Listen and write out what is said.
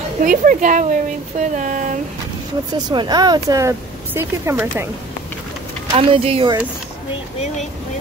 We forgot where we put them. What's this one? Oh, it's a sea cucumber thing. I'm going to do yours. Wait, wait, wait, wait.